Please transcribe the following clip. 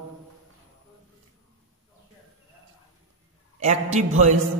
Active voice.